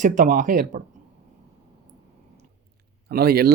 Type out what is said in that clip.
சித்தமாக ஏற்படும். அதனால்.